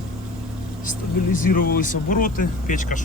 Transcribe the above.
Стабілізувалися обороти, печка.